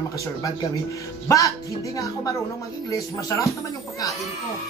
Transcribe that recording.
Makasurvive kami. But, hindi nga ako marunong mag-English. Masarap naman yung pagkain ko.